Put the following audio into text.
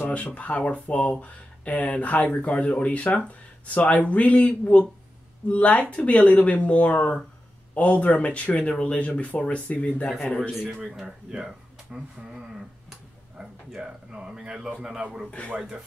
Such a powerful and high regarded Orisha. So I really would like to be a little bit more older and mature in the religion before receiving that energy. Receiving her, yeah. Yeah, no, I mean, I love Nana Buruku. I